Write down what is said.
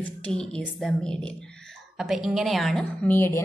50 is the median. അപ്പോൾ ഇങ്ങനെയാണ് median.